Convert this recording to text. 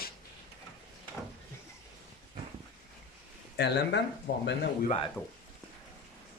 Ellenben van benne új váltó.